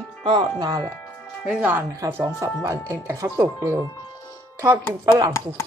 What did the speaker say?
ก็นานแหละไม่นานค่ะ2-3 วันเองแต่เขาสุกเร็ว ชอบกินฝรั่งสุก